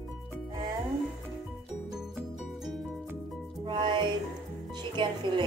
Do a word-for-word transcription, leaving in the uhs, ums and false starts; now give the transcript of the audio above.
And fried chicken fillet.